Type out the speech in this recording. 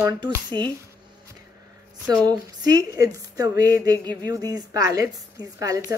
Want to see. So see, it's the way they give you these palettes. These palettes are